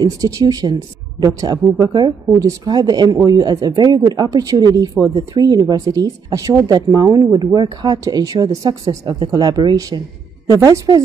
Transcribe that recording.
Institutions. Dr. Abubakar, who described the MOU as a very good opportunity for the three universities, assured that MAAUN would work hard to ensure the success of the collaboration. The Vice President